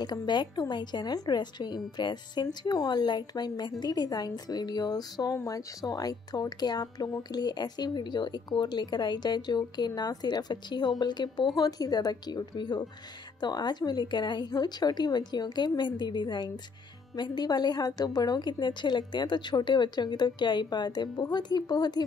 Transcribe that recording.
Welcome back to my channel Dress to Impress. Since you all liked my mehndi designs video so much, so I thought कि आप लोगों के लिए ऐसी video एक और लेकर आई जाए जो कि ना सिर्फ अच्छी हो बल्कि बहुत ही ज़्यादा क्यूट भी हो। तो आज मैं लेकर आई हूँ छोटी बच्चियों के मेहंदी डिज़ाइंस। मेहंदी वाले हाथ तो बड़ों कितने अच्छे लगते हैं, तो छोटे बच्चों की तो क्या ही बात है। बहुत ही।